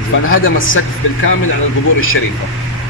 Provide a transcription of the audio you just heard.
فانهدم السقف بالكامل على القبور الشريفة.